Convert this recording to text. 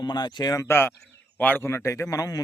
మన చేనంతా వాడుకున్నట్టయితే మనం.